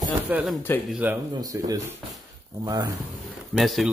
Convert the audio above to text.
Matter of fact, let me take this out. I'm gonna sit this on my messy.